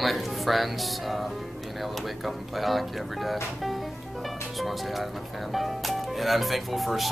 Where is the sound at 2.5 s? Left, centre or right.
Centre.